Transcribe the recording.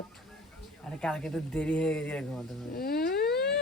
আরে কালকে তো দেরি হয়ে গেছে ঘুমাতে।